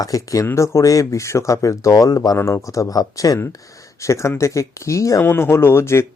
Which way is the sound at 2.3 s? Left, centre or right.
Left.